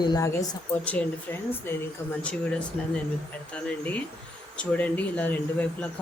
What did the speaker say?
ఇలాగే సపోర్ట్ చేయండి ఫ్రెండ్స్. నేను ఇంకా మంచి వీడియోస్ నేను మీకు పెడతానండి. చూడండి, ఇలా రెండు వైపులా.